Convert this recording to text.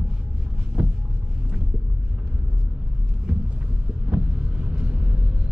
(no speech)